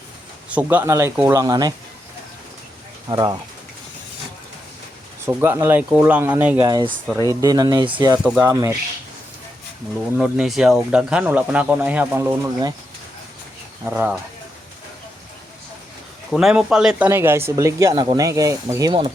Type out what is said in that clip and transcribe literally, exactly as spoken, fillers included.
Suga na lay kulang ani. Ara. Suga na lay kulang ani guys. Ready na ni siya to gamit. Lunod ni siya og daghan, wala pa na ako naihap ang lunod ni. Ara. Kunay mo palit ani guys, ibaligya na ko ni kay maghimo na.